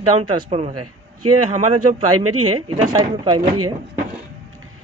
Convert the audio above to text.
Down transformer है। ये हमारा जो प्राइमरी है, इधर साइड में प्राइमरी है।